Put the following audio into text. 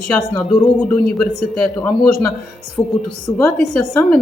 Час на дорогу до університету, а можна сфокусуватися саме.